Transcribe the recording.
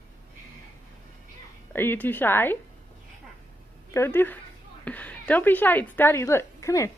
Are you too shy? Go do it. Don't be shy. It's Daddy. Look, come here.